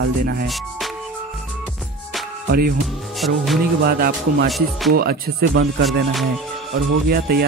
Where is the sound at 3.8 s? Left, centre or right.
Right.